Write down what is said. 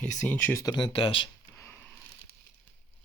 І з іншої сторони теж.